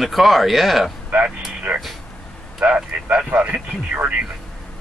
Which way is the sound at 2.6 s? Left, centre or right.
Right.